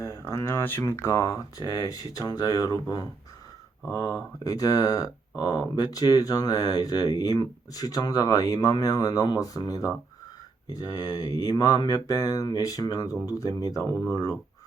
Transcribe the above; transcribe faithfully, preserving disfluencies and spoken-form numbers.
네, 안녕하십니까, 제 시청자 여러분. 어, 이제, 어, 며칠 전에 이제 이, 시청자가 이만 명을 넘었습니다. 이제 이만 몇백 몇십 명 정도 됩니다, 오늘로.